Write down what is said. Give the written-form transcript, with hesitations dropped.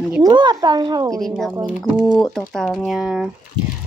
Gitu. Jadi 6 minggu totalnya.